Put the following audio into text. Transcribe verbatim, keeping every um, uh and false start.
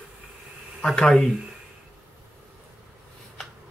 Akai.